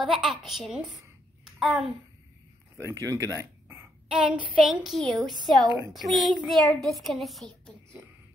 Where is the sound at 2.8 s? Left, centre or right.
Right.